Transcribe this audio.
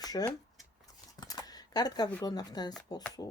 Kartka wygląda w ten sposób.